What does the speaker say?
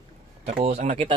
Tapos ang nakita